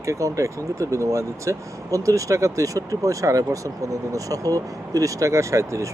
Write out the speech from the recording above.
অ্যাকাউন্টে 1 রিঙ্গিতের বিনিময় দিচ্ছে 29 টাকা 63 পয়সা, 2.5% প্রণোদনা সহ 30 টাকা 37।